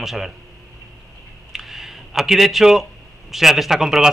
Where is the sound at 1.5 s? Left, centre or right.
Centre.